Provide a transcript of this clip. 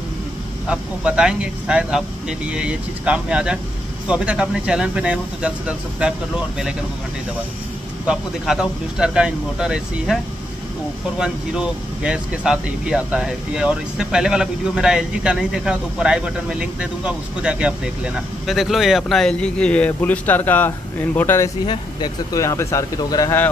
आपको बताएंगे, शायद आपके लिए ये चीज़ काम में आ जाए। तो अभी तक अपने चैनल पे नए हो तो जल्द से जल्द सब्सक्राइब कर लो और बेल आइकन को घंटे दबा दो। तो आपको दिखाता हूँ, ब्लू स्टार का इन्वर्टर एसी है, वो 410 गैस के साथ ये भी आता है ये। और इससे पहले वाला वीडियो मेरा LG का नहीं देखा तो ऊपर आई बटन में लिंक दे दूंगा, उसको जाके आप देख लेना। ये देख लो, ये अपना LG की ब्लू स्टार का इन्वर्टर एसी है, देख सकते हो यहाँ पे सर्किट वगैरह है।